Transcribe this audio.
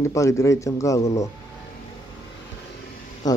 പകുതി റേറ്റ് നമുക്ക് ആവുള്ളൂ.